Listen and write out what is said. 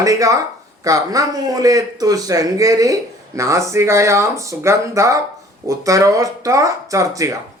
കർണമൂലേത്തു ശങ്കരി നാസികയാം സുഗന്ധ ഉത്തരോഷ്ട ചർച്ചിക.